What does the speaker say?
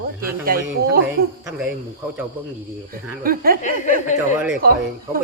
เกรงใจปู่ ทั้งใดหมู่เขาเจ้าเบิ่งดีๆ ก็ไปหาโลด เขาเจ้าว่าเลขข่อยเขา